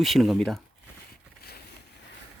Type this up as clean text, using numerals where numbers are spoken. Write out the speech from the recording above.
주시는 겁니다.